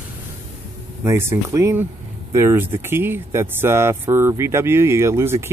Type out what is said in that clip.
Nice and clean. There's the key. That's for VW. You gotta lose a key.